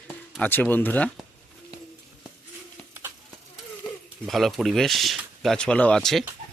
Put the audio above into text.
আছে বন্ধুরা, ভালো পরিবেশ, গাছপালাও আছে।